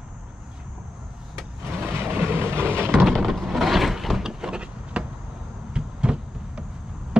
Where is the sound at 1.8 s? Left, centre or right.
Right.